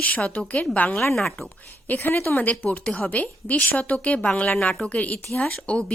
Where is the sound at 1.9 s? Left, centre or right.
Left.